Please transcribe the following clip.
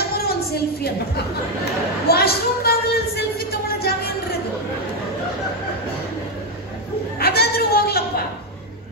ಒಂದು ಸೆಲ್ಫಿ ಅಂತ. ವಾಶ್ರೂಮ್ ಬಾಗಿಲಲ್ಲಿ ಸೆಲ್ಫಿ ತಗೊಳ್ಳೋ ಜಾಗ ಏನ್ರಿ ಅದು? ಅದಾದ್ರೂ ಹೋಗ್ಲಪ್ಪ.